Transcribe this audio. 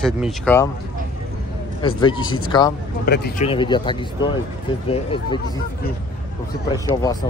Sedmička, S2000, pre tých, čo nevedia, takisto S2000 som si prešiel vlastnou.